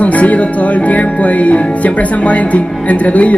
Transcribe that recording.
Corazoncitos todo el tiempo y siempre San Valentín entre tú y yo.